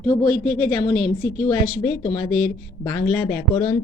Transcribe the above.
বই থেকে যেমন এমসিকিউ আসবে, তোমাদের বাংলা ব্যাকরণ।